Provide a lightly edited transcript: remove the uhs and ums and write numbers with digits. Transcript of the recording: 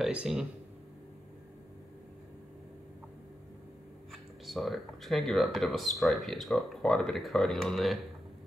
Casing. So I'm just going to give it a bit of a scrape here. It's got quite a bit of coating on there.